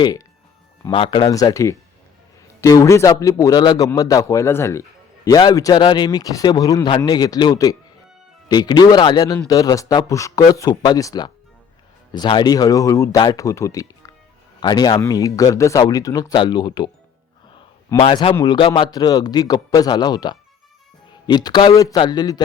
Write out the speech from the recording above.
माकडांसाठी. तेवढीच आपली पोराला गंमत दाखवायला झाली. या विचाराने मी खिसे भरून धान्य घेतले होते. टेकडीवर आल्यानंतर रस्ता पुष्कळ सोपा दिसला. झाडी हळूहळू दाट होत होती आणि आम्ही गर्द सावलीतूनच चाललो होतो. माझा मुलगा मात्र अगदी गप्प झाला होता. इतका वेळ चाललेली.